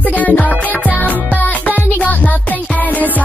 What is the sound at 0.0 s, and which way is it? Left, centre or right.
Music, left.